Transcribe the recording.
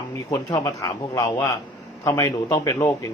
มีคนชอบมาถามพวกเราว่าทำไมหนูต้องเป็นโรคอย่าง